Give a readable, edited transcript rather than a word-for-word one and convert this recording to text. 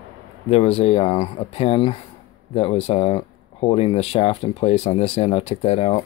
There was a pin that was holding the shaft in place on this end. I took that out.